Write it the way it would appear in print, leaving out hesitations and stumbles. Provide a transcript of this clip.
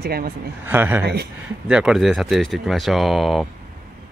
違いますね。はい。じゃあこれで撮影していきましょう。